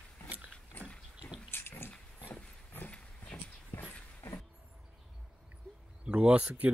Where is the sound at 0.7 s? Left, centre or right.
Left.